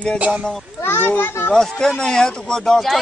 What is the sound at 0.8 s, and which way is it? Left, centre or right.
Speech, left.